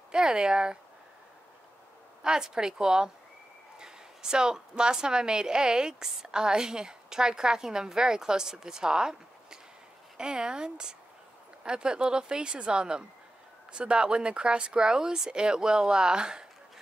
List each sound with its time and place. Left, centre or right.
0.1 s a woman's voice: centre
2.2 s a woman's voice: centre